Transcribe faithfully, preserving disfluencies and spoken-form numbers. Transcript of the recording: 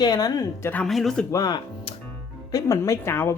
แจนั้นจะทำให้รู้สึกว่า เฮ้ยมันไม่จ้าวอะ